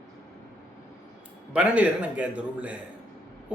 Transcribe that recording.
பரணிதரன் அங்கே அந்த ரூமில்.